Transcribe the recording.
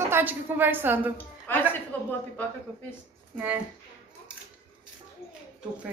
Tarde aqui conversando. Olha se ficou boa a pipoca que eu fiz. É.